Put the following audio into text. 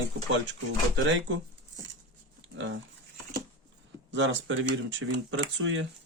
Пальчикову батарейку. Зараз перевіримо, чи він працює.